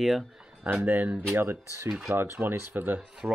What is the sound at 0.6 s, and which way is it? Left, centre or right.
Speech, right.